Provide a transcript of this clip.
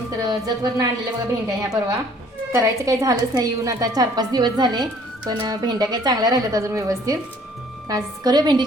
तर जतवरनं आणलेल्या बघा भेंड्या ह्या परवा. करायचं काही झालंच नाही, येऊन आता 4-5 दिवस झाले, पण भेंड्या काही चांगल्या राहिल्यात अजून व्यवस्थित. आज करूया भेंडी.